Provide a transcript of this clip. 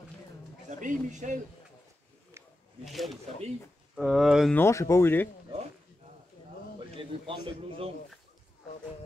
Il s'habille, Michel? Michel, il s'habille? Non, je sais pas où il est. Non? Moi, je l'ai vu prendre le blouson.